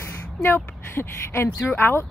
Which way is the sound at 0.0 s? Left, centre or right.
Left.